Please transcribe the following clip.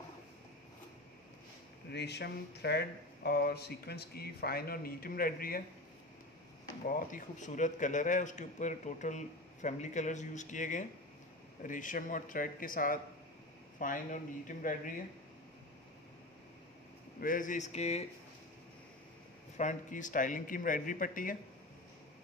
रेशम थ्रेड और सीक्वेंस की फाइन और नीट एम्ब्रॉयडरी है। बहुत ही खूबसूरत कलर है, उसके ऊपर total family colours use किए गए। रेशम और थ्रेड के साथ फाइन और नीट एम्ब्रॉयडरी है। वेयर्स इसके फ्रंट की स्टाइलिंग की एम्ब्रॉयडरी पट्टी है।